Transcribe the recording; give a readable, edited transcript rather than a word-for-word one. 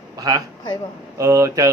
ฮะ ใครบอก เออเจอ